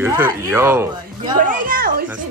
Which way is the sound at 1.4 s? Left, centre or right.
Right.